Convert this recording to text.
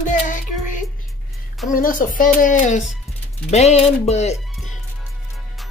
Accurate. I mean, that's a fat ass band, but.